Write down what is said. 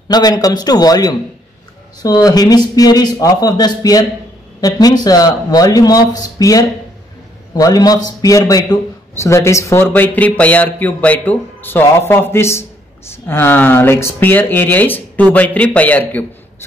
Now when it comes to volume, so hemisphere is half of the sphere, that means volume of sphere by 2, so that is 4 by 3 pi r cube by 2. So half of this like sphere area is 2 by 3 pi r cube.